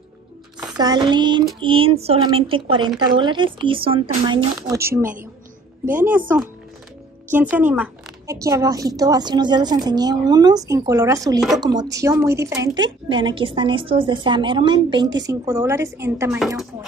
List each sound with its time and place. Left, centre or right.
0.7 s a woman's voice: centre